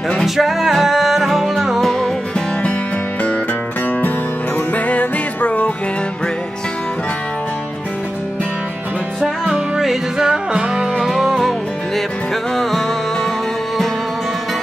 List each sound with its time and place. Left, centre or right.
0.2 s music: centre
4.7 s music: left
9.8 s music: centre
10.2 s music: centre
12.5 s music: centre